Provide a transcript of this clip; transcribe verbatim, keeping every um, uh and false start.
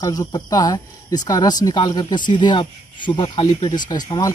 का जो पत्ता है इसका रस निकाल करके सीधे आप सुबह खाली पेट इसका इस्तेमाल।